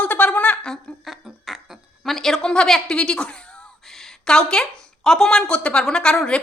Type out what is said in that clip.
বলতে পারবো না, মানে এরকমভাবে অ্যাক্টিভিটি করে কাউকে অপমান করতে পারবো না, কারোর।